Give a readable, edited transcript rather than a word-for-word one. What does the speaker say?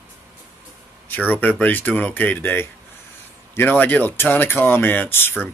Sure hope everybody's doing okay today. You know, I get a ton of comments from